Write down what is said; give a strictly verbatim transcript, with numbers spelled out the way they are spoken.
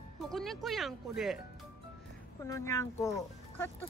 保護猫やん、これ。このにゃんこ。カット。